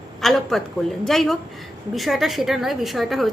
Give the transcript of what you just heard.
আলোকপাত করলেন। যাই হোক, বিষয়টা সেটা নয়, বিষয়টা হচ্ছে।